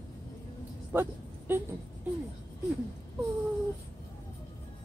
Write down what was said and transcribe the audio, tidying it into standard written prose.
But.